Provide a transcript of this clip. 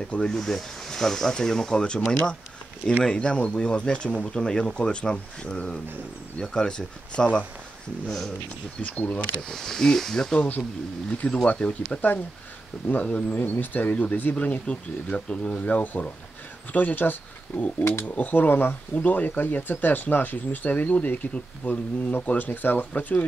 Коли люди скажуть, а це Януковича майно, і ми йдемо, бо його знищимо, бо то Янукович нам, як кажеться, сала під шкуру насипав. І для того, щоб ліквідувати оті питання, місцеві люди зібрані тут для охорони. В той же час охорона УДО, яка є, це теж наші місцеві люди, які тут по навколишніх селах працюють.